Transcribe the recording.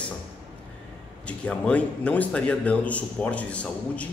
De que a mãe não estaria dando suporte de saúde.